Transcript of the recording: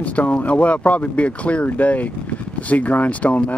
Grindstone, well, it'll probably be a clearer day to see Grindstone Mountain.